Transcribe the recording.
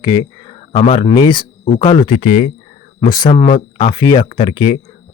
আমার নিজ উকালতিতে মুসাম্মদ আফিয়া আক্তারকে।